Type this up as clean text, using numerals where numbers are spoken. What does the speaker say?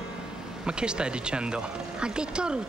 Ma che stai dicendo? Ha detto.